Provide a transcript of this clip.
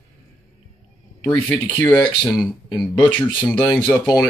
350QX and butchered some things up on it.